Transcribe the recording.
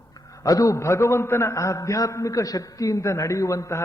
ಅದು ಭಗವಂತನ ಆಧ್ಯಾತ್ಮಿಕ ಶಕ್ತಿಯಿಂದ ನಡೆಯುವಂತಹ.